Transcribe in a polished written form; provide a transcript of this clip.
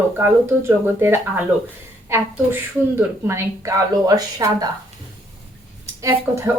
কালো তো জগতের আলো, এত সুন্দর, মানে কালো আর সাদা এক কথায়।